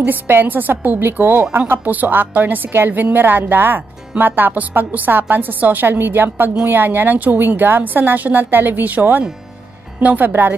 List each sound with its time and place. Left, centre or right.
0.0 s a woman's voice: right
5.9 s a woman's voice: right